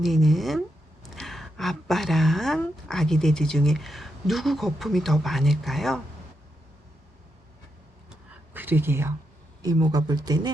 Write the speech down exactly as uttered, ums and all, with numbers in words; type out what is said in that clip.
이번에는 아빠랑 아기 돼지 중에 누구 거품이 더 많을까요? 그러게요. 이모가 볼 때는.